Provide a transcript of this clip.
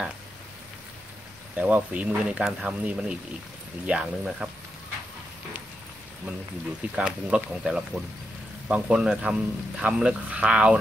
แต่ว่าฝีมือในการทำนี่มันอีกอย่างหนึ่งนะครับ มันอยู่ที่การปรุงรสของแต่ละคน บางคนนะทำแล้วคาว